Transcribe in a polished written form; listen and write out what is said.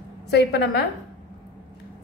so இப்போ நம்ம